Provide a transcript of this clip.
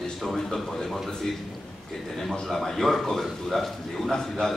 En este momento podemos decir que tenemos la mayor cobertura de una ciudad.